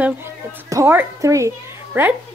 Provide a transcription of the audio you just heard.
It's part 3. Red.